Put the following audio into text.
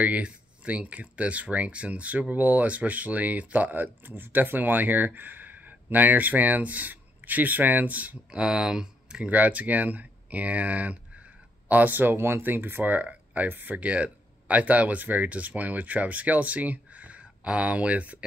You think this ranks in the Super Bowl, especially definitely want to hear Niners fans, Chiefs fans, congrats again. And also one thing before I forget, I thought it was very disappointing with Travis Kelce, with